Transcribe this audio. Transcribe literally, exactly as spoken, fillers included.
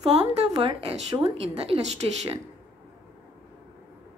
Form the word as shown in the illustration.